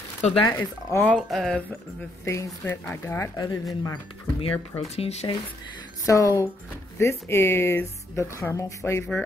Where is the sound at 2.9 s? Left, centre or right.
Left.